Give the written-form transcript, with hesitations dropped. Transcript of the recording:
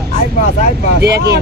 দেখেন।